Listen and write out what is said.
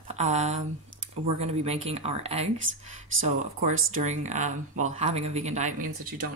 We're going to be making our eggs. So of course, during, well, having a vegan diet means that you don't